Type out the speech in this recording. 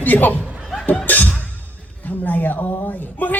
เดียว ทำไรอะอ้อย มึงให้